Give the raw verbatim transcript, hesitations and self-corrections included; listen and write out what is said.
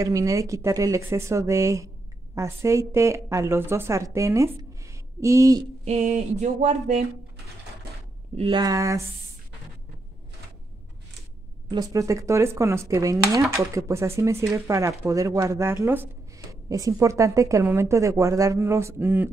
Terminé de quitarle el exceso de aceite a los dos sartenes y eh, yo guardé las, los protectores con los que venía, porque pues así me sirve para poder guardarlos. Es importante que al momento de guardarlos